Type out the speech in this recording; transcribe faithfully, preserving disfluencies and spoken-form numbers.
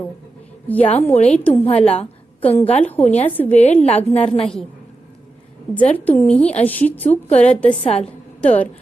यामुळे तुम्हाला कंगाल होण्यास वेळ लागणार नाही. जर तुम्हीही अशी चूक करत असाल तर.